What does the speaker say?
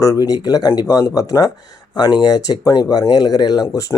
ஒரு வீடியோக்கில் கண்டிப்பாக வந்து பார்த்தோன்னா நீங்கள் செக் பண்ணி பாருங்கள். இதில் இருக்கிற எல்லா கொஸ்டின்.